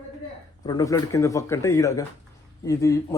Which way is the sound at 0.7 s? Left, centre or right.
Centre.